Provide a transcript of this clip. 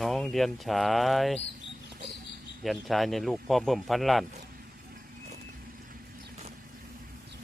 น้องเดียนฉาย เดียนฉายในลูกพ่อเบิ่มพันล้าน